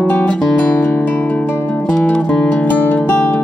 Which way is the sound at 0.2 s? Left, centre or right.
Centre.